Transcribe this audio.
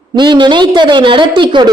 நீ நினைத்ததை நடத்தி கொடு.